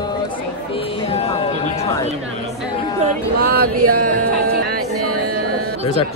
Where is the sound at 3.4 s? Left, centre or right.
Right.